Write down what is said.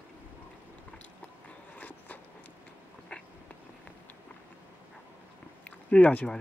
いい味は。